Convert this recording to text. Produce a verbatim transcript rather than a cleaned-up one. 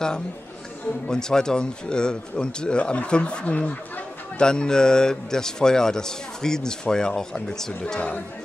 Haben. Und, zweitausend, äh, und äh, am fünften dann äh, das Feuer, das Friedensfeuer auch angezündet haben.